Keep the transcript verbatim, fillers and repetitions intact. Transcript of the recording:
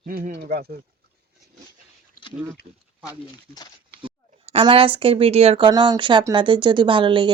হুম হুম গাছে। আমার আজকের ভিডিওর কোনো অংশ আপনাদের যদি ভালো লেগে।